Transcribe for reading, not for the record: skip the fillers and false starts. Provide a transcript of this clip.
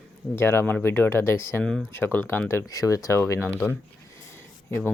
যারা আমার ভিডিওটা দেখছেন সকলকে আন্তরিক শুভেচ্ছা ও অভিনন্দন। এবং